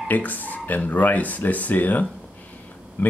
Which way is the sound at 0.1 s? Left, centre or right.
Left.